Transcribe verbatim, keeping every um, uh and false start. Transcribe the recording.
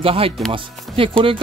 が入ってます。で、これが